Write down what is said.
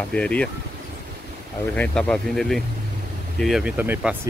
Barbearia. Aí hoje a gente tava vindo, ele queria vir também passear.